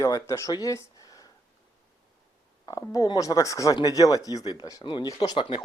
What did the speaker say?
Делать те, що є. Або, можна так сказати, не делать, їздить далі. Ну, ніхто ж так не